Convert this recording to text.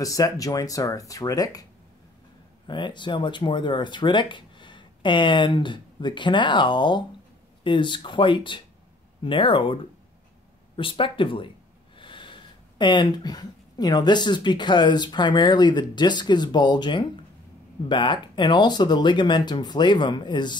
Facet joints are arthritic. All right, see how much more they're arthritic? And the canal is quite narrowed, respectively. And, you know, this is because primarily the disc is bulging back, and also the ligamentum flavum is